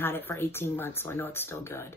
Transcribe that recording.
Had it for 18 months, so I know it's still good.